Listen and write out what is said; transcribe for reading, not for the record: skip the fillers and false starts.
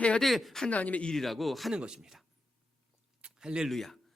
해야 될 하나님의 일이라고 하는 것입니다. 할렐루야.